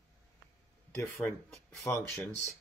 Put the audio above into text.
different functions.